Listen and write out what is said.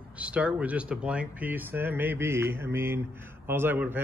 Start with just a blank piece, maybe. I mean, all I would have